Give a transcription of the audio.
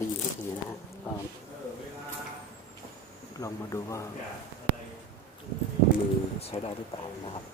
ยิงสักทีนะฮะ ลองมาดูว่า มือใช้ได้หรือเปล่านะครับ